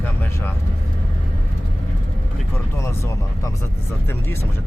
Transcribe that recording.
Межа. Прикордонна зона. Там за тим лісом вже.